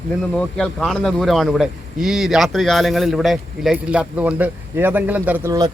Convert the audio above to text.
നിന്ന് നോക്കിയാൽ കാണുന്ന ദൂരമാണ് ഇവിടെ. ഈ രാത്രി കാലങ്ങളിൽ ഇവിടെ ഈ ലൈറ്റ് ഇല്ലാത്തത് കൊണ്ട് ഏതെങ്കിലും തരത്തിലുള്ള